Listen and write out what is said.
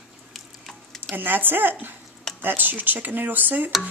And that's it. That's your chicken noodle soup.